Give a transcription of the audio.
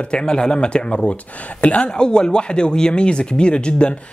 تعملها لما تعمل root. الآن أول واحدة وهي ميزة كبيرة جدا.